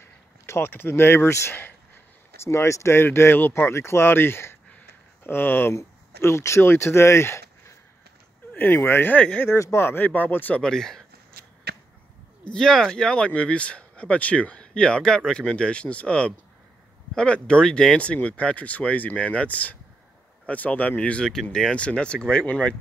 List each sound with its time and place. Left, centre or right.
0.0 s speech: left
2.4 s speech: left
5.8 s speech: left
8.5 s speech: left
9.1 s speech: left
9.6 s speech: left
10.6 s speech: centre
12.4 s speech: centre